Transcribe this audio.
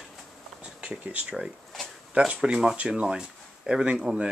Just kick it straight. That's pretty much in line. Everything on there.